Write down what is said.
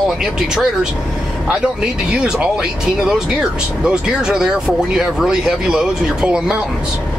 Empty trailers, I don't need to use all 18 of those gears. Those gears are there for when you have really heavy loads and you're pulling mountains.